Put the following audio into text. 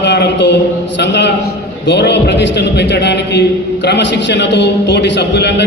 సహకారంతో సంఘ గౌరవ ప్రతిష్టను పెంచడానికి క్రమశిక్షణతో తోటి సభ్యులందరి.